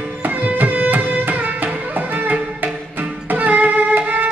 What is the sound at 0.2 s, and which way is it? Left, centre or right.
Music, right.